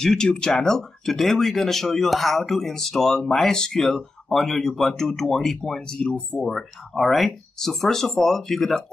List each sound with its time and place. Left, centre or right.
0.0 s speech: centre
6.4 s speech: centre